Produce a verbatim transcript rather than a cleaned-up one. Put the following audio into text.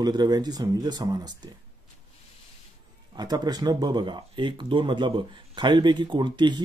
मूलद्रव्यांची संयुजा समान असते. आता प्रश्न ब बघा, एक दोन मधला ब, खालीलपैकी कोणतेही.